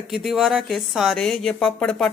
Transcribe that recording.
की दीवारा के सारे ये पापड़।